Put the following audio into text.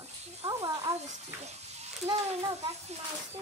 Oh well, I'll just keep it. No, no, no, that's my.